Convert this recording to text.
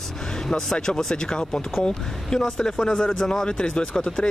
Nosso site é vocedecarro.com e o nosso telefone é 019 3243